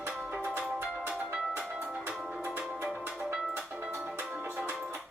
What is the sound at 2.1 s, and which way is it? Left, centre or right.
Music, centre.